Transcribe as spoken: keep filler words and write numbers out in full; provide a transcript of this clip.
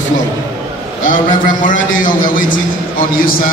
Floor. Uh, Reverend Moradeyo, we're waiting on you, sir.